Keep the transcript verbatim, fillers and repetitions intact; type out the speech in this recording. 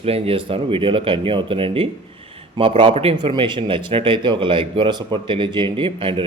Explain చేస్తాను. వీడియోలో continue అవుతానండి. మా ప్రాపర్టీ ఇన్ఫర్మేషన్ నచ్చినట్టయితే ఒక లైక్ ద్వారా సపోర్ట్ తెలియజేయండి. అండ్.